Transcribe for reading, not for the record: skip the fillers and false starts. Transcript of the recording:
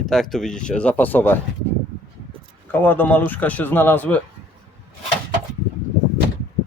Tak tu widzicie, zapasowe koła do maluszka się znalazły.